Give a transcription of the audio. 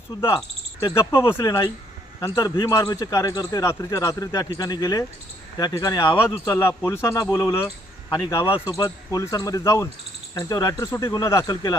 सुद्धा ते गप्प बसले नाही. नंतर भीम आर्मीचे कार्यकर्ते रात्रीच्या रात्री त्या ठिकाणी गेले, त्या ठिकाणी आवाज उचलला, पोलिसांना बोलवलं आणि गावासोबत पोलिसांमध्ये जाऊन त्यांच्यावर ॲट्रॉसिटी गुन्हा दाखल केला.